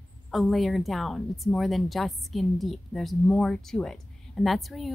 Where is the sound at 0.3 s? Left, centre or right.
Centre.